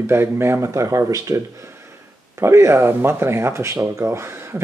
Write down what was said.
Bag mammoth I harvested probably a month and a half or so ago. I've